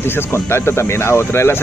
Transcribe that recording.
Noticias contacta también a otra de las